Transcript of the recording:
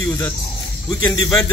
You that we can divide.